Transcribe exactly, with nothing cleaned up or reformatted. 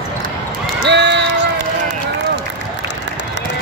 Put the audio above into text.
Yeah, right, right, go.